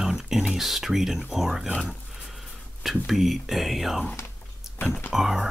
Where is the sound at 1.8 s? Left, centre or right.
Centre.